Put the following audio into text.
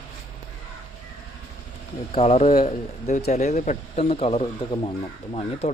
Colour ഇത് ചിലത് പെട്ടെന്ന് കളർ ഇതൊക്കെ മങ്ങും. ഇത് മങ്ങി.